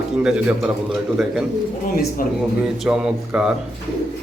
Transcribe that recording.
কিংবা যদি আপনারা বন্ধুরা একটু দেখেন, কোনো মিসমার্ক খুবই চমৎকার।